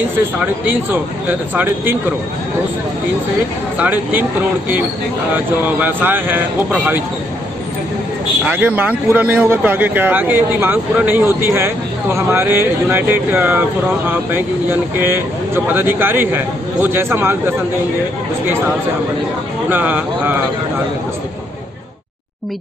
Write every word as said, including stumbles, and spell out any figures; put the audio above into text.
से साढ़े तीन सौ साढ़े तीन करोड़ तो तीन से साढ़े तीन करोड़ के जो व्यवसाय है वो प्रभावित हो। आगे मांग पूरा नहीं होगा तो आगे क्या? आगे यदि मांग पूरा नहीं होती है तो हमारे United Forum of Bank Union के जो पदाधिकारी है वो जैसा मार्गदर्शन देंगे उसके हिसाब से हम पुनः हड़ताल में प्रस्तावित होंगे।